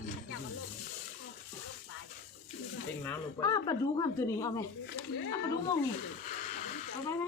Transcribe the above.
เต็งน้ำลงไป อ้าปลาดุกครับตัวนี้เอาไหม อ้าปลาดุกมองนี่ เอาไปไหม